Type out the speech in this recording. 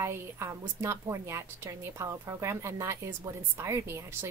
I was not born yet during the Apollo program, and that is what inspired me, actually.